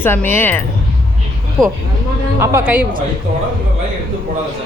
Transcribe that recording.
சாமி போ, அப்பா கை. வயித்தோட இதெல்லாம் எடுத்து போடாத.